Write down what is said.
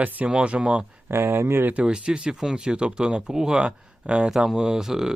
Можемо міряти ось ці всі функції, тобто напруга, там.